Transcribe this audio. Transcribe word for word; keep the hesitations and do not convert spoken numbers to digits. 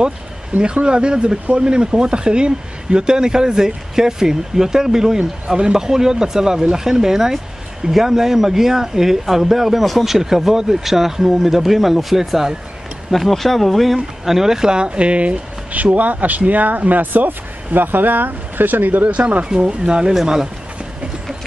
הם יכלו להעביר את זה בכל מיני מקומות אחרים, יותר נקרא לזה כיפים, יותר בילויים, אבל הם בחרו להיות בצבא, ולכן בעיניי גם להם מגיע אה, הרבה הרבה מקום של כבוד כשאנחנו מדברים על נופלי צה"ל. אנחנו עכשיו עוברים, אני הולך לשורה השנייה מהסוף, ואחריה, אחרי שאני אדבר שם, אנחנו נעלה למעלה.